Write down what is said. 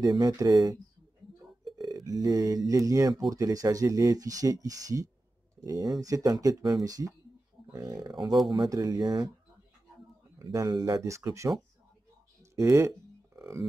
De mettre les liens pour télécharger les fichiers ici. Et cette enquête même ici, on va vous mettre le lien dans la description. Et